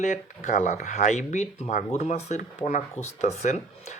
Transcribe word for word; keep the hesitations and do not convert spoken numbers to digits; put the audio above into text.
Colour hybrid মাগুর মাছের পোনা খুঁজতেছেন।